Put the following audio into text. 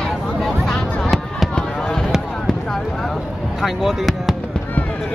太過啲咧。